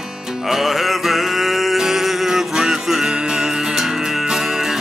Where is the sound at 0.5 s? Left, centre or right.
Centre.